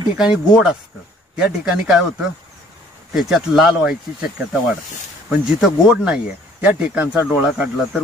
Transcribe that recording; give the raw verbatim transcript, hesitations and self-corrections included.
ठिकाणी गोड असतं त्या ठिकाणी काय होतं, त्याच्यात लाल व्हायची शक्यता वाढते. पण जिथं गोड नाहीये त्या ठिकाणचा डोळा काढला तर.